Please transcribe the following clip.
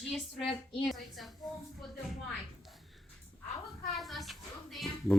Red in. So it's a home for the wine. Our casas, all of them.